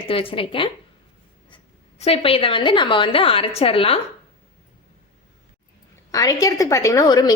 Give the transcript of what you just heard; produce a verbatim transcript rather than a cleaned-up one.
எடுத்து வச்சுருக்கேன். ஸோ இப்போ இதை வந்து நம்ம வந்து அரைச்சிடலாம். அரைக்கிறதுக்கு பார்த்திங்கன்னா ஒரு.